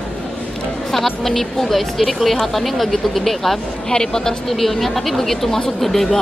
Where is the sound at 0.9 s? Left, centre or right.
Centre.